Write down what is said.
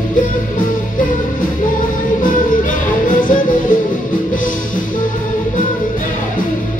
Get my money.